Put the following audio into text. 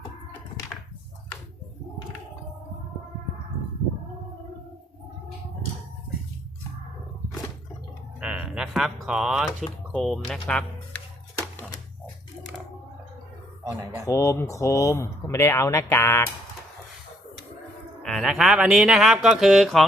นะครับ ขอชุดโคมนะครับ เอาไหนกัน โคมก็ไม่ได้เอาหน้ากาก นะครับ อันนี้นะครับก็คือของ